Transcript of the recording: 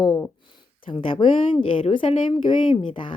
정답은 예루살렘 교회입니다.